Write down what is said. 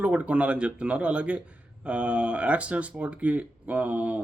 ఒకటి కొన్నారని చెప్తున్నారు. అలాగే యాక్సిడెంట్ స్పాట్కి.